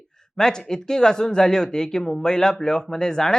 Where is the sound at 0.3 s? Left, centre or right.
Centre.